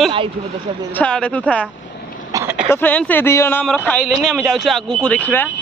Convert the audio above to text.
ଛାଡ଼େ, ତୁ ଥା। ତ ଫ୍ରେଣ୍ଡସ୍, ଏ ଦି ଜଣ ଆମର ଖାଇଲେନି, ଆମେ ଯାଉଛୁ ଆଗକୁ ଦେଖିବା।